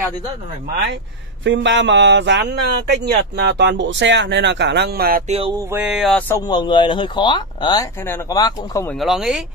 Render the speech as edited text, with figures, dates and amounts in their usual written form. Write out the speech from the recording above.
Thì rất là thoải mái. Phim 3M dán cách nhiệt là toàn bộ xe nên là khả năng mà tia UV xông vào người là hơi khó. Đấy, thế nên là các bác cũng không phải lo nghĩ.